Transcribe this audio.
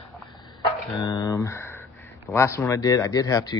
The last one I did have to